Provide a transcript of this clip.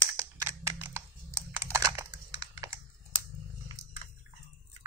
(no speech)